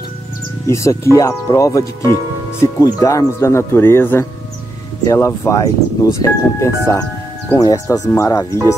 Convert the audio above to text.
Isso aqui é a prova de que, se cuidarmos da natureza, ela vai nos recompensar com estas maravilhas.